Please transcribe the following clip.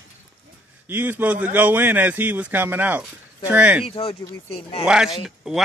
You were supposed to go in as he was coming out. So Trent, he told you we seen that, watch, right?